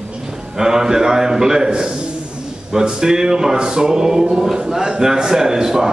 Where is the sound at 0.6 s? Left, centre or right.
Centre.